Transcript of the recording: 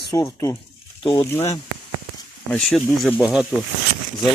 Сорту то одне, а ще дуже багато.